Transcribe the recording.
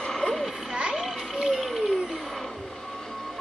Oh, thank you.